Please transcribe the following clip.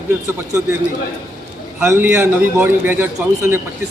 175ની હાલની આ નવી બોડી 2024 અને 25.